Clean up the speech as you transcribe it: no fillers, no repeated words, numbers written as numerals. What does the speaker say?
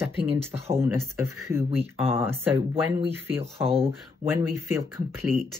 Stepping into the wholeness of who we are. So when we feel whole, when we feel complete,